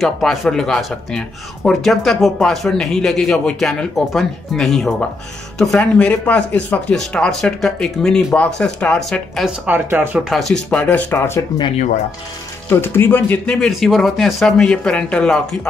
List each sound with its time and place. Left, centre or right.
0.0 s speech: centre
5.8 s speech: centre
9.7 s speech: right
10.3 s speech: centre
10.7 s speech: centre
11.1 s speech: left
12.6 s speech: left
13.5 s speech: centre